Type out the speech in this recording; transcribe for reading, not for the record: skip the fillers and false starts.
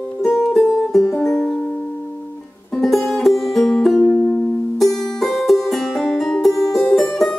(no speech)